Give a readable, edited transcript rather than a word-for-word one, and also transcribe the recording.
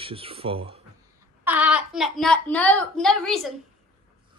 For? No reason.